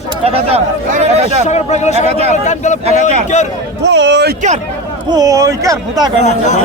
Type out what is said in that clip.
1000, 1000, 1000, 1000। পৈকার, পৈকার, ভুতা।